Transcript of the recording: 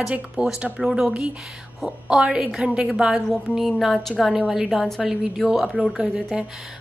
आज एक post upload होगी और एक घंटे के बाद वो अपनी नाच गाने वाली, डांस वाली वीडियो अपलोड कर देते हैं।